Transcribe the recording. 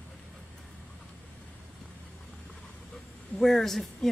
Whereas if, you